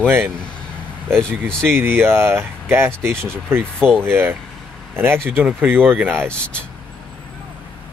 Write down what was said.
In. As you can see, the gas stations are pretty full here and actually doing it pretty organized.